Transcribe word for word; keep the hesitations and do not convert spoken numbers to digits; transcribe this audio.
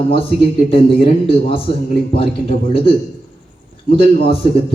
வாசிக்க கேட்ட இந்த இரண்டு வாசகங்களையும் பார்க்கின்ற பொழுது, முதல் வாசகத்தில்.